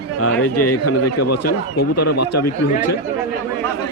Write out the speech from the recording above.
আর এই যে এখানে দেখতে পাচ্ছেন কবুতরের বাচ্চা বিক্রি হচ্ছে।